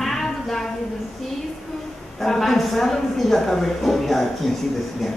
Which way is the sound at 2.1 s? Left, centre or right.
Centre.